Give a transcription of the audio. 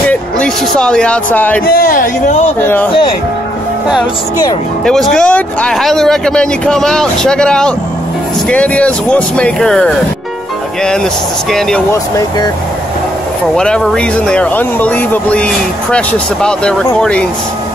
At least you saw the outside. Yeah, you know, You know. Yeah, it was scary. It was good. I highly recommend you come out, check it out. Scandia's Wussmaker. Again, this is the Scandia Wussmaker. For whatever reason, they are unbelievably precious about their recordings.